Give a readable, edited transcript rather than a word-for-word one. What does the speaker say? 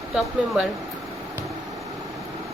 Top member.